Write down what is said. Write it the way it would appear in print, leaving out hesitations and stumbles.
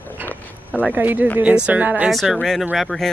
I like how you just do this and not Insert random rapper hand.